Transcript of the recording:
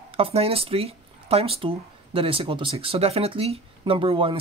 of 9 is 3 times 2, that is equal to 6. So definitely, number 1